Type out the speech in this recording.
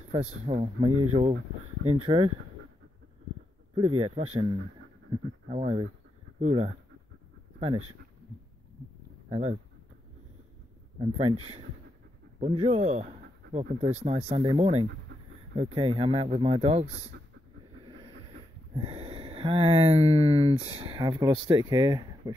First of all, my usual intro. Privyet, Russian. How are we? Hula, Spanish. Hello. And French. Bonjour. Welcome to this nice Sunday morning. Okay, I'm out with my dogs. And I've got a stick here, which